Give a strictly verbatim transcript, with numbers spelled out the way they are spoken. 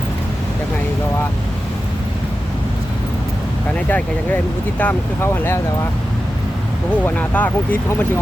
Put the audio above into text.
อยากให้แบบว่า ก็ในใจก็อยากได้มีผู้ติดตามคือเขาหันแหล้วแต่ว่า บ่ฮู้ว่าหน้าตาของคลิปเขามันสิ